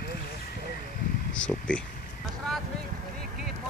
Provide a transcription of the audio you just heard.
Szupi.